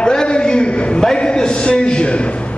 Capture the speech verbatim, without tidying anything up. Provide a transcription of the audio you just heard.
Rather you make a decision.